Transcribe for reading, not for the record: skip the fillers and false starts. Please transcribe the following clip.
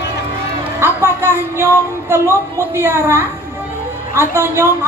Apakah Nyong Teluk Mutiara atau Nyong